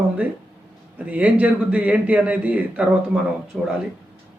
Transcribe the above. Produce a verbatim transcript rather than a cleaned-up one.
ఉంది. అది ఏం జరుగుద్ది ఏంటి అనేది తర్వాత మనం చూడాలి.